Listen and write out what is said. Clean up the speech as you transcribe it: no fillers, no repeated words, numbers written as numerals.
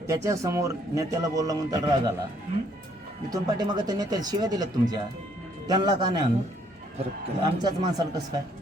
त्याच्यासमोर नेत्याला बोलला म्हणून त्याला राग आला. इथून पाठीमागं त्या नेत्याला शिव्या दिल्यात तुमच्या, त्यांना का नाही आणलं? आमच्याच माणसाला कसं काय?